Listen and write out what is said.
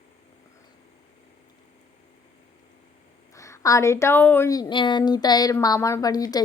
আর এটাও ওই নিতাইয়ের মামার বাড়িটাই।